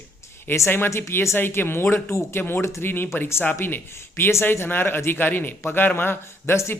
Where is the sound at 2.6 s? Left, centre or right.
Left.